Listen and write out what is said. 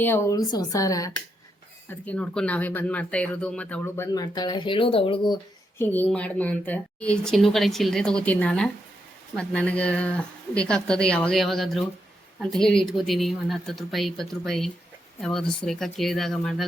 ಅವಳು ಸಂಸಾರ. ಅದಕ್ಕೆ ನೋಡ್ಕೊಂಡು ನಾವೇ ಬಂದ್ ಮಾಡ್ತಾ ಇರೋದು. ಮತ್ತು ಅವಳು ಬಂದ್ ಮಾಡ್ತಾಳೆ, ಹೇಳೋದು ಅವಳಿಗೂ ಹಿಂಗೆ ಹಿಂಗೆ ಮಾಡಮ್ಮ ಅಂತ. ಈ ಚಿನ್ನು ಕಡೆ ಚಿಲ್ಲರೆ ತೊಗೋತೀನಿ ನಾನು. ಮತ್ತು ನನಗೆ ಬೇಕಾಗ್ತದೆ ಯಾವಾಗ ಯಾವಾಗಾದರೂ ಅಂತ ಹೇಳಿ ಇಟ್ಕೋತೀನಿ. ಒಂದು 10 10 ರೂಪಾಯಿ, 20 ರೂಪಾಯಿ ಯಾವಾಗಾದ್ರೂ ಸುರೇಖಾ ಕೇಳಿದಾಗ ಮಾಡಿದಾಗ.